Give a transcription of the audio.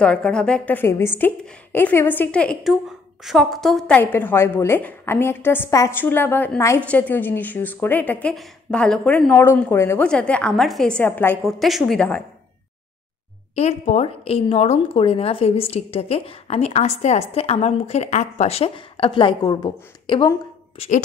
দরকার হবে একটা ফেভিস্টিক। এই ফেভিস্টিকটা একটু শক্ত টাইপের হয় বলে আমি একটা স্প্যাচুলা বা নাইফ জাতীয় জিনিস ইউজ করে এটাকে ভালো করে নরম করে নেব, যাতে আমার ফেসে অ্যাপ্লাই করতে সুবিধা হয়। এরপর এই নরম করে নেওয়া ফেভিস্টিকটাকে আমি আস্তে আস্তে আমার মুখের এক পাশে অ্যাপ্লাই করব এবং এটা।